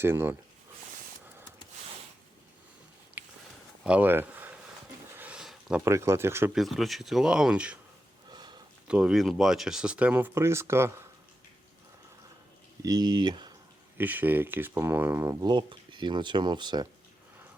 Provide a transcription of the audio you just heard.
0. Але, наприклад, якщо підключити Launch, то він бачить систему впрыска і ще якийсь, по-моєму, блок, і на цьому все.